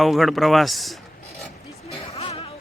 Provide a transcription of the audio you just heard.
अवघड प्रवास.